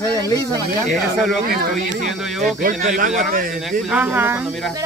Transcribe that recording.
Eso es lo que estoy diciendo yo, que tener cuidado cuando miras.